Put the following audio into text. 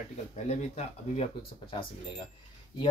Article पहले भी था, अभी भी आपको 150 मिलेगा। ये।